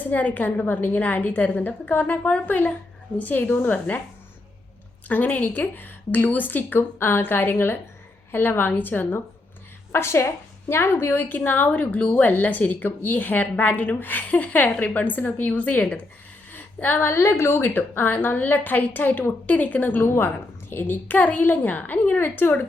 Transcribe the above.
ഞാൻ ഇക്കാനോട് പറഞ്ഞു, ഇങ്ങനെ ആൻറ്റി തരുന്നുണ്ട്. അപ്പോൾ പറഞ്ഞാൽ കുഴപ്പമില്ല, നീ ചെയ്തു എന്ന് പറഞ്ഞേ. അങ്ങനെ എനിക്ക് ഗ്ലൂ സ്റ്റിക്കും കാര്യങ്ങൾ എല്ലാം വാങ്ങിച്ചു തന്നു. പക്ഷേ ഞാൻ ഉപയോഗിക്കുന്ന ആ ഒരു ഗ്ലൂ അല്ല ശരിക്കും ഈ ഹെയർ ബാൻഡിനും ഹെയർ റിബൺസിനൊക്കെ യൂസ് ചെയ്യേണ്ടത്. നല്ല ഗ്ലൂ കിട്ടും, നല്ല ടൈറ്റായിട്ട് ഒട്ടി നിൽക്കുന്ന ഗ്ലൂ വാങ്ങണം. എനിക്കറിയില്ല, ഞാനിങ്ങനെ വെച്ച് കൊടുക്കും.